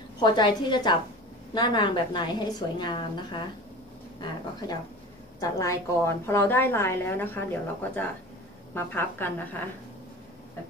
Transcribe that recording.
พอใจที่จะจับหน้านางแบบไหนให้สวยงามนะคะ ก็ขยับจัดลายก่อนพอเราได้ลายแล้วนะคะเดี๋ยวเราก็จะ มาพับกันนะคะ